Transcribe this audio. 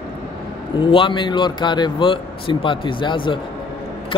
Oamenilor care vă simpatizează.